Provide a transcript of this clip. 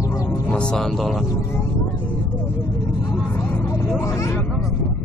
Na samym dole.